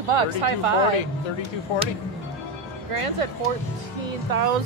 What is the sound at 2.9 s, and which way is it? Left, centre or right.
Speech, right.